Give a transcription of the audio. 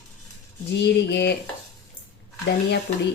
ಜೀರಿಗೆ, ಧನಿಯಾ ಪುಡಿ.